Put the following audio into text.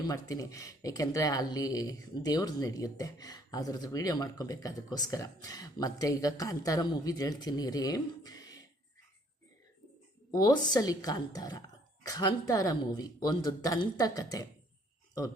ಮಾಡ್ತೀನಿ, ಏಕೆಂದರೆ ಅಲ್ಲಿ ದೇವ್ರದ್ದು ನಡೆಯುತ್ತೆ, ಅದ್ರದ್ದು ವೀಡಿಯೋ ಮಾಡ್ಕೊಬೇಕು ಅದಕ್ಕೋಸ್ಕರ. ಮತ್ತು ಈಗ ಕಾಂತಾರ ಮೂವಿದು ಹೇಳ್ತೀನಿ ರೀ. ಹೋದ್ಸಲಿ ಕಾಂತಾರ ಮೂವಿ ಒಂದು ದಂತಕತೆ.